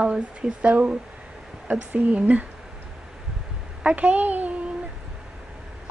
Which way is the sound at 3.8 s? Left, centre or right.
Right.